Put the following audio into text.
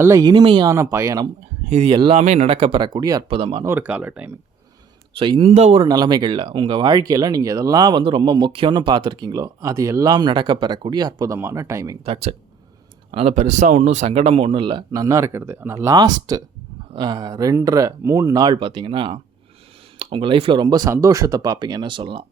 நல்ல இனிமையான பயணம், இது எல்லாமே நடக்கப்பெறக்கூடிய அற்புதமான ஒரு கால டைமிங். ஸோ இந்த ஒரு நிலைமைகளில் உங்கள் வாழ்க்கையில் நீங்கள் எதெல்லாம் வந்து ரொம்ப முக்கியம்னு பார்த்துருக்கீங்களோ அது எல்லாம் நடக்கப்பெறக்கூடிய அற்புதமான timing. That's it. அதனால் பெருசாக ஒன்றும் சங்கடம் ஒன்றும் இல்லை, நன்னா இருக்கிறது. ஆனால் லாஸ்ட்டு 2.5-3 நாள் பார்த்திங்கன்னா உங்கள் லைஃப்பில் ரொம்ப சந்தோஷத்தை பார்ப்பீங்கன்னு சொல்லலாம்.